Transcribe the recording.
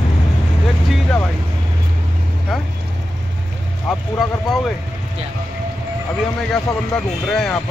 एक चीज़ है भाई, है आप पूरा कर पाओगे? क्या? अभी हम एक ऐसा बंदा ढूंढ रहे हैं यहाँ।